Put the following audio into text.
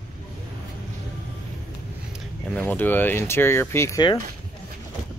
And then we'll do an interior peek here.